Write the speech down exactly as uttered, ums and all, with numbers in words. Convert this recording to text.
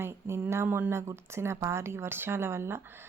నిన్న మొన్న కురిసిన భారీ వర్షాల వల్ల.